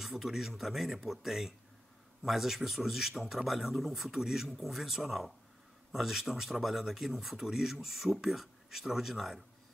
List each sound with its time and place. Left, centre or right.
0.0 s speech: centre